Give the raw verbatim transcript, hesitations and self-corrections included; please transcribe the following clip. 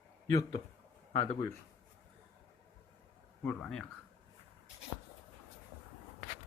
Yuttu. Hadi buyur. Buradan yak.